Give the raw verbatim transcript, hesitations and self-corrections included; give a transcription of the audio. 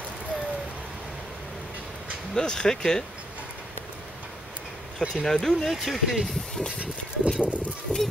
Dat is gek, hè? Gaat hij nou doen, hè, Chucky?